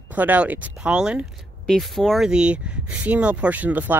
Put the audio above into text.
put out its pollen before the female portion of the flower.